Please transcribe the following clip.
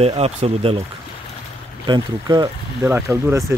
Absolut deloc. Pentru că de la căldură se